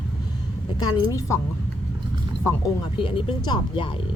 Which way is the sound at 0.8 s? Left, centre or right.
Centre.